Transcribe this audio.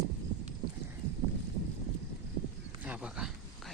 हा बघा.